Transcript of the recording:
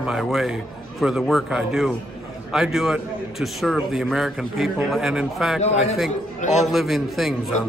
My way for the work I do. I do it to serve the American people, and in fact, I think all living things on